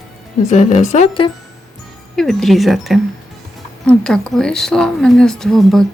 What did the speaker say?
Зав'язати і відрізати. Отак вийшло у мене з двох.